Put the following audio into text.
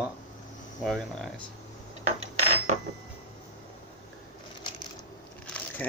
Very nice. Okay.